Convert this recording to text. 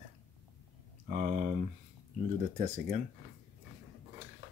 Let me do the test again.